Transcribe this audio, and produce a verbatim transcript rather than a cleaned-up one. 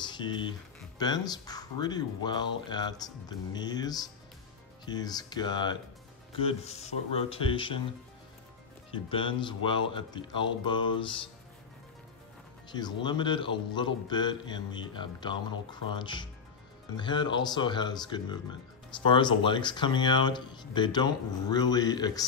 He bends pretty well at the knees. He's got good foot rotation. He bends well at the elbows. He's limited a little bit in the abdominal crunch. And the head also has good movement. As far as the legs coming out, they don't really